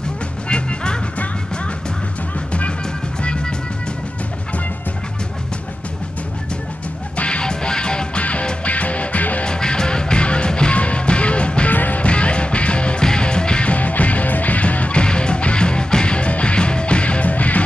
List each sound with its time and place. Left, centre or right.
0.5 s music: left
3.2 s music: left
7.2 s music: left
8.2 s music: left
9.4 s music: left
11.7 s music: left
12.0 s music: left
13.7 s music: left
14.9 s music: left
16.3 s music: left
17.2 s music: left